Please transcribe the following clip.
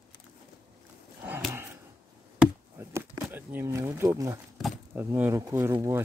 Одним неудобно, одной рукой рубать.